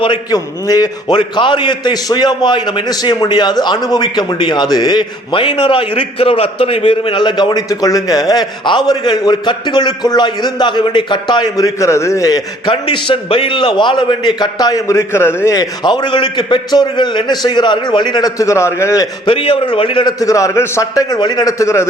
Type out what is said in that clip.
வரைக்கும் ஒரு காரியத்தை சுயமாய் நம்ம என்ன செய்ய முடியாது, அனுபவிக்க முடியாது. மைனரா இருக்கிறவர் அத்தனை பேருமே நல்லா கவனித்துக் கொள்ளுங்க. அவர்கள் ஒரு கட்டுகளுக்குள்ளாய் இருந்தாக வேண்டிய கட்டாயம் இருக்கிறது. கண்டிஷன் பெயில்ல வாழ வேண்டிய கட்டாயம் இருக்கிறது. அவர்களுக்கு பெற்றோர்கள் என்ன செய்கிறார்கள்? வழி நடத்துகிறார்கள், பெரியவர்கள் வழி நடத்துகிறார்கள், சட்டங்கள் வழி நடத்துகிறது.